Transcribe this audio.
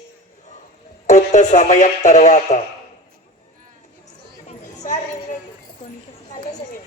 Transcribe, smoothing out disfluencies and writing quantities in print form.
కొంత సమయం తర్వాత.